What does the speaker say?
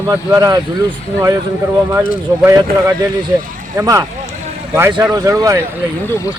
સમાજ દ્વારા જુલુસનું આયોજન કરવામાં આવ્યું, શોભાયાત્રા કાઢેલી છે. એમાં ભાઈચારો જળવાય એટલે હિન્દુ.